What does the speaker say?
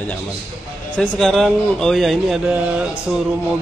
Nyaman. Saya sekarang, oh ya, ini ada showroom mobil.